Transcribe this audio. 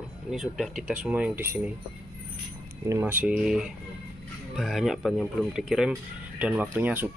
Ini sudah dites semua yang di sini. Ini masih banyak banget yang belum dikirim dan waktunya sudah.